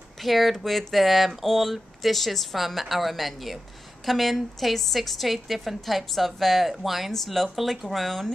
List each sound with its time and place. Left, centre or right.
0.2 s speech: centre